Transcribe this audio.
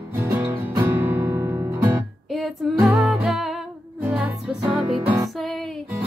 It's murder, that's what some people say.